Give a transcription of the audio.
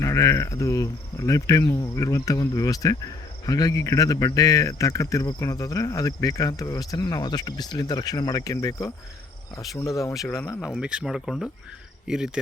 ನಾಳೆ ಅದು life time ಇರುವಂಥ ಒಂದು ವ್ಯವಸ್ಥೆ. ಹಾಗಾಗಿ ಗಿಡದ ಬಡ್ಡೆ ತಾಕತ್ತಿರಬೇಕು ಅನ್ನೋದಾದರೆ ಅದಕ್ಕೆ ಬೇಕಾದಂಥ ವ್ಯವಸ್ಥೆನ ನಾವು ಆದಷ್ಟು ಬಿಸಿಲಿಂದ ರಕ್ಷಣೆ ಮಾಡೋಕ್ಕೇನು ಬೇಕೋ ಆ ಸುಣ್ಣದ ಅಂಶಗಳನ್ನು ನಾವು ಮಿಕ್ಸ್ ಮಾಡಿಕೊಂಡು ಈ ರೀತಿ.